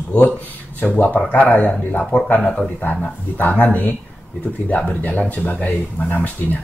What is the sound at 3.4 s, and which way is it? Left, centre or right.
Speech, left.